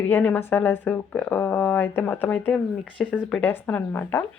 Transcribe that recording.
బిర్యానీ మసాలాస్ అయితే మొత్తం అయితే మిక్స్ చేసేసి పెట్టేస్తాను అనమాట.